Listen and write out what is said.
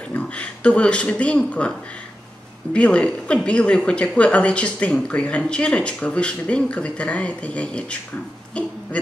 То ви швиденько, білою, хоч білою, хоч якою, але чистенькою ганчірочкою ви швиденько витираєте яєчко. І